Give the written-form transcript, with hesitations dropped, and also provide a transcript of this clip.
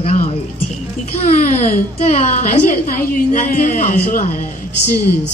刚好雨停。你看，对啊，蓝天白云，蓝天跑出来了，是。